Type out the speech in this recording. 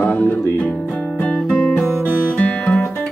Time to leave.